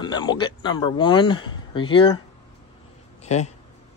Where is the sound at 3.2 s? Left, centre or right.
Centre.